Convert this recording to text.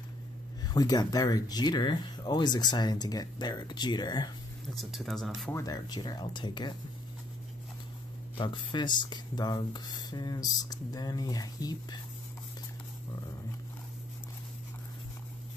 We got Derek Jeter. Always exciting to get Derek Jeter. It's a 2004 Derek Jeter. I'll take it. Doug Fisk, Danny Heap.